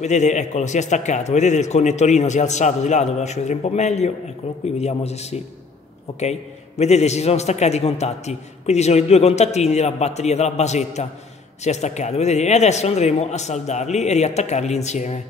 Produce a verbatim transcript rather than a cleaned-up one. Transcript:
Vedete, eccolo, si è staccato, vedete il connettorino si è alzato di lato, ve lo faccio vedere un po' meglio, eccolo qui, vediamo se si, ok? Vedete, si sono staccati i contatti, quindi sono i due contattini della batteria, della basetta, si è staccato, vedete? E adesso andremo a saldarli e riattaccarli insieme.